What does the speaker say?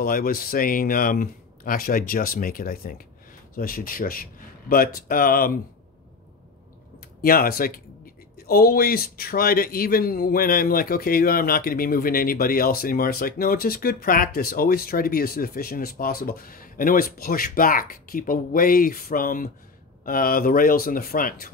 I was saying, actually, I just make it, I think. So I should shush. But yeah, it's like always try to, even when I'm like, okay, I'm not going to be moving anybody else anymore. It's like, no, it's just good practice. Always try to be as efficient as possible and always push back, keep away from the rails in the front.